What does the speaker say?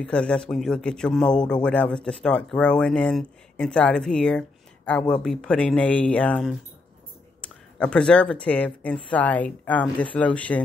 Because that's when you'll get your mold or whatever to start growing in inside of here. I will be putting a preservative inside this lotion.